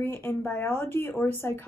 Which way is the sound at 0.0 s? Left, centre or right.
Left.